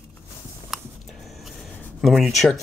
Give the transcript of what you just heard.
And then when you check